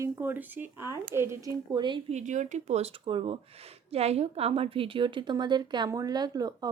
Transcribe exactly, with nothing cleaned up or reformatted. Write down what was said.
করছি আর এডিটিং করেই ভিডিওটি পোস্ট করব। যাই হোক, আমার ভিডিওটি তোমাদের কেমন লাগলো।